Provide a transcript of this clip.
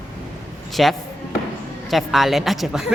Chef? Chef Allen? Ah, Chef.